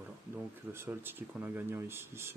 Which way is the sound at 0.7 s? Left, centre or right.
Centre.